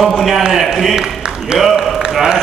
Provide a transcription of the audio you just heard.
Hu na'la'ke' ya.